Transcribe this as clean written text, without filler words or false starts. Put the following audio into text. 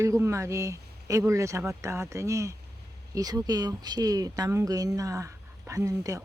7마리 애벌레 잡았다 하더니 이 속에 혹시 남은 게 있나 봤는데.